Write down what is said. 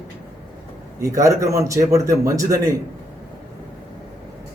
ఈ కార్యక్రమాన్ని చేపడితే మంచిదని.